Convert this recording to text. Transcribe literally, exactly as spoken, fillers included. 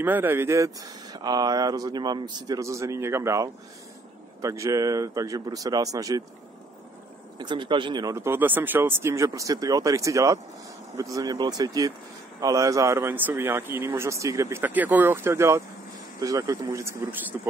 Daj vědět a já rozhodně mám sítě rozhozený někam dál, takže, takže budu se dál snažit. Jak jsem říkal ženě, no, do tohohle jsem šel s tím, že prostě jo, tady chci dělat, aby to ze mě bylo cítit, ale zároveň jsou i nějaké jiné možnosti, kde bych taky jako jo chtěl dělat, takže takhle k tomu vždycky budu přistupovat.